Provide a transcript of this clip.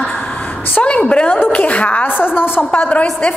Só lembrando que raças não são padrões.